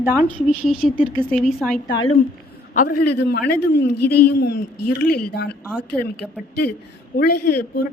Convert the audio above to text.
தான் சுவிசேஷத்திற்கு செவி சாய்த்தாலும் அவர்களது மனதும் இதயமும் இருளில் தான் ஆக்கிரமிக்கப்பட்டு உலக.